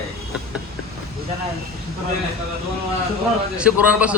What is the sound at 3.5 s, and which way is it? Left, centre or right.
Speech, centre.